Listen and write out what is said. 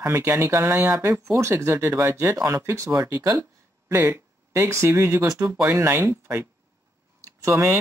हमें क्या निकालना है यहाँ पे? Force exerted by jet on a fix vertical plate, take CV is equals to 0.95। So हमें